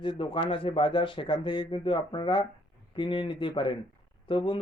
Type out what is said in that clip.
যে দোকান আছে বাজার, সেখান থেকে কিন্তু আপনারা কিনে নিতে পারেন। তো বন্ধু।